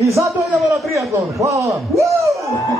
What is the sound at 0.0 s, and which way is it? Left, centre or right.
A man's voice, right.